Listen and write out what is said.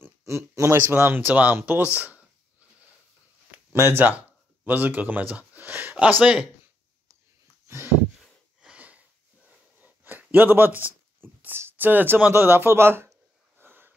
Nu mai spuneam ceva în plus. Mergea. Vă zic eu că mergea. Asta e. Eu după ce mă întorc la fotbal.